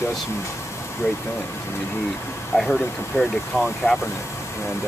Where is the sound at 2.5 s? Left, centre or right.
Left.